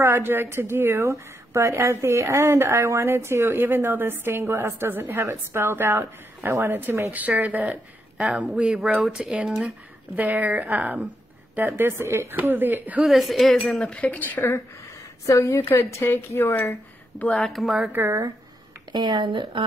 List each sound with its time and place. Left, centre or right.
0.0 s a woman's voice: right
3.9 s a woman's voice: right
5.1 s a woman's voice: right
7.1 s speech: right
8.2 s a woman's voice: centre; by 12.4 s right
12.4 s speech: right
13.0 s speech: centre
13.9 s speech: centre
15.2 s a woman's voice: left
15.6 s a woman's voice: left
17.4 s speech: centre
18.9 s speech: right